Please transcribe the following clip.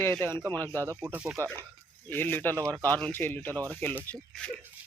అయితే కనుక మనకు దాదాపు పూటకు ఒక 7 లీటర్ల వరకు, 6 నుంచి 7 లీటర్ల వరకు వెళ్ళొచ్చు.